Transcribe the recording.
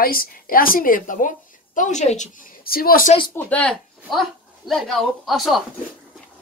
Mas é assim mesmo, tá bom? Então, gente, se vocês puderem, ó, legal, ó só.